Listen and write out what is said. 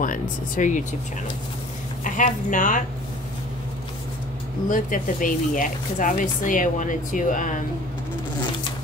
Ones. It's her YouTube channel. I have not looked at the baby yet because obviously I wanted to.